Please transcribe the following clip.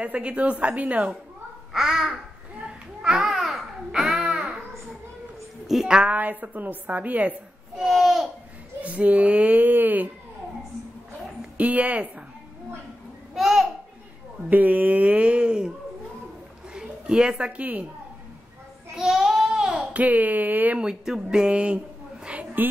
Essa aqui tu não sabe, não. A. A. A. E A, essa tu não sabe, e essa? C. G. E essa? B. B. E essa aqui? Q. Q, muito bem.